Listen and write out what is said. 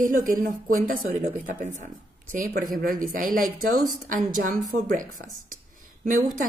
Es lo que él nos cuenta sobre lo que está pensando, ¿sí? Por ejemplo, él dice: "I like toast and jam for breakfast". Me gustan